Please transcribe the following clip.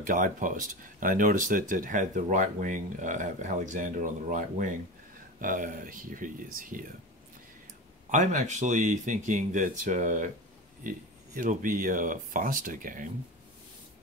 Guidepost. And I noticed that it had the right wing, Alexander on the right wing. Here he is here. I'm actually thinking that it'll be a faster game.